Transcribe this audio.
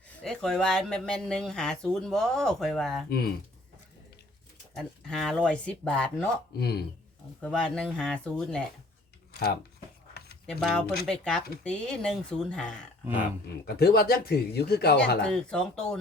เอ้ยข่อยว่าแม่น150บ่ข่อยว่า อืม อัน510 บาทเนาะ อืม ข่อยว่า150แหละ ครับ แต่บ่าวเพิ่นไปกลับตี105 ครับก็ถือว่ายังถืออยู่คือเก่าหั่นล่ะ ยังถือสองโต